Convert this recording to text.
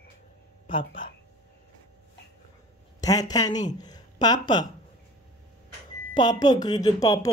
पापा। थे थे नहीं, पापा। पापा कर दे, पापा।